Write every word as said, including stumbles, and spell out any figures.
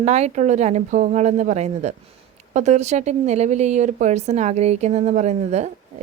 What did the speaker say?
ഉണ്ടായിട്ടുള്ളൊരു അനുഭവങ്ങളെന്ന് പറയുന്നത്. അപ്പോൾ തീർച്ചയായിട്ടും നിലവിൽ ഈ ഒരു പേഴ്സൺ ആഗ്രഹിക്കുന്നതെന്ന് പറയുന്നത്.